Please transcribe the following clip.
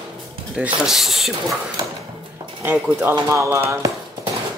Dus dat is super. En goed allemaal.